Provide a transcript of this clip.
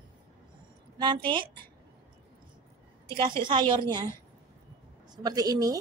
Nanti dikasih sayurnya seperti ini.